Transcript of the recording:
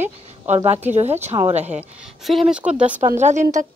और बाकी जो है छाँव रहे। फिर हम इसको 10-15 दिन तक।